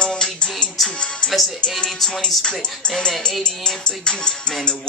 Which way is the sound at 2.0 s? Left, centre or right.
Centre.